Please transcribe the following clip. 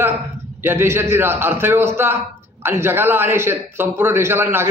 या देशाची अर्थव्यवस्था आणि जगाला आणि संपूर्ण देशाला नागरिक.